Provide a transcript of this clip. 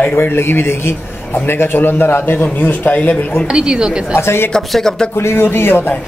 Light white लगी हुई देखी, हमने कहा चलो अंदर आते हैं, तो न्यू स्टाइल है बिल्कुल। सारी चीज़ों के साथ। अच्छा, ये कब से कब तक खुली हुई होती है ये बताएं?